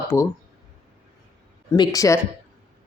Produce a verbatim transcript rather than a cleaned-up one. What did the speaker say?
Mixture.